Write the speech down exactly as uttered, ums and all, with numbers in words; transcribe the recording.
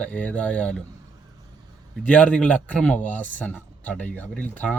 ഏതായാലും വിദ്യാർത്ഥികളുടെ അക്രമവാസന തടയുക, അവരിൽ.